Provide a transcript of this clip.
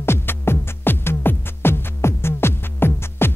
(no speech)